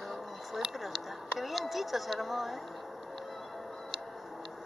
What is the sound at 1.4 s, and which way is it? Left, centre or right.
Speech, centre.